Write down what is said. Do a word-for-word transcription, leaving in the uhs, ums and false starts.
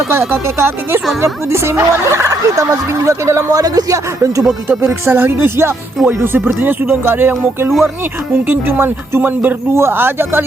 Kayak kakek-kakek guys, warnanya putih semua nih. Kita masukin juga ke dalam wadah guys ya. Dan coba kita periksa lagi guys ya. Waduh, sepertinya sudah nggak ada yang mau keluar nih. Mungkin cuman cuman berdua aja kali.